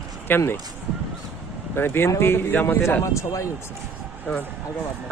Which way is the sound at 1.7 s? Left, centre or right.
Left.